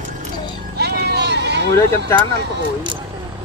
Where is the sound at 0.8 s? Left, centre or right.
Right.